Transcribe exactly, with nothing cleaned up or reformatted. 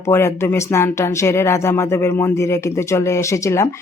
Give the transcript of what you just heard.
পর একদমই স্নান টান সেরে রাধা মাধবের মন্দিরে কিন্তু চলে এসেছিলাম।